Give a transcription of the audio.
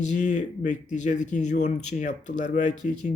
İkinciyi bekleyeceğiz. İkinciyi onun için yaptılar. Belki ikinci.